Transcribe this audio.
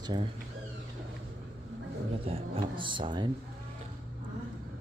Sir, we got that outside.